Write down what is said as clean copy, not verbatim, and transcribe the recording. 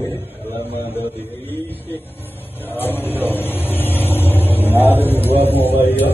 Ela mandou, eu digo, ixi, calma, jovem. Nada, mudou a bomba aí, ó.